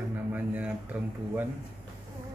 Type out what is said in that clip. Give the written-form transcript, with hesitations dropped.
Namanya perempuan.